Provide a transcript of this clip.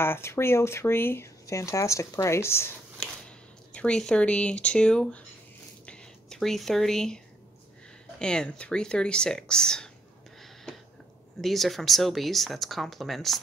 303, fantastic price. 332, 330, and 336. These are from Sobeys. That's compliments.